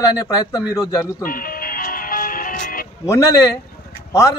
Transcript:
అనే ప్రయత్నం ఈరోజు జరుగుతుంది. మొన్ననే.